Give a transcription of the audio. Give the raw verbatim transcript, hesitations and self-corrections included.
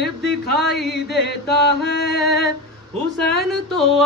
दिखाई देता है, हुसैन तो।